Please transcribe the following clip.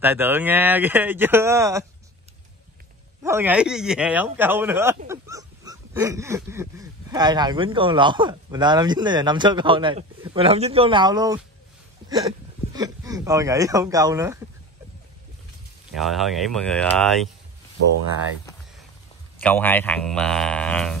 Tài tượng nghe ghê chưa. Thôi nghỉ đi về không câu nữa. Hai thằng quýnh con lỗ. Mình đang dính đây là 5-6 con này, mình không dính con nào luôn. Thôi nghỉ không câu nữa. Rồi thôi nghỉ mọi người ơi, buồn rồi. Câu hai thằng mà.